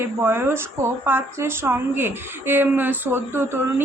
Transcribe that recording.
বয়স্ক পাত্রের সঙ্গে সদ্য তরুণী।